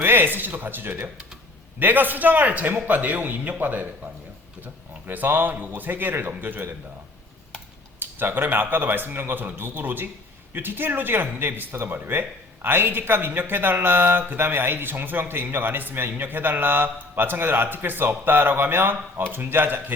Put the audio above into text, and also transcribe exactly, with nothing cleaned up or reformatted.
왜 에스씨도 같이 줘야 돼요? 내가 수정할 제목과 내용 입력받아야 될 거 아니에요. 그죠? 어, 그래서 요거 세 개를 넘겨줘야 된다. 자, 그러면 아까도 말씀드린 것처럼 누구 로직? 이 디테일 로직이랑 굉장히 비슷하단 말이에요. 왜? 아이디 값 입력해달라. 그 다음에 아이디 정수 형태 입력 안 했으면 입력해달라. 마찬가지로 articles 없다라고 하면 어, 존재하지.